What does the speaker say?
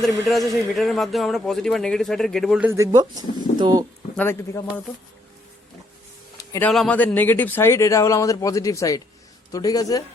Metre আছে, সেই মিটারের মাধ্যমে আমরা পজিটিভ আর নেগেটিভ সাইডের গেট ভোল্টেজ দেখবো। তো দাদা, একটু পিক আপ মারো তো। এটা হলো আমাদের নেগেটিভ সাইড, এটা হলো আমাদের পজিটিভ সাইড। তো ঠিক আছে।